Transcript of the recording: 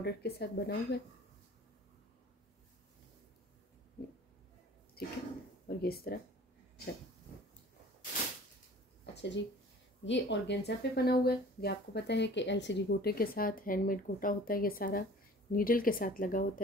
Border के साथ बना हुआ है, ठीक है। और ये इस तरह। अच्छा जी, ये ऑर्गेन्जा पे बना हुआ है। ये आपको पता है कि LCD गोटे के साथ हैंडमेड गोटा होता है, ये सारा नीडल के साथ लगा होता है।